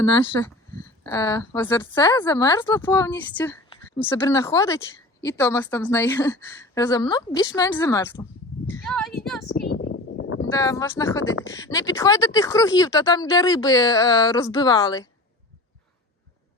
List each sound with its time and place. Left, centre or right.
0.3 s a woman's voice: centre
8.7 s a sound: centre
9.9 s a sound: left
10.5 s a woman's voice: centre
11.2 s speech: left
11.4 s a woman's voice: centre